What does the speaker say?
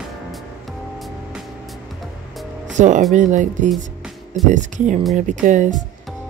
So I really like this camera because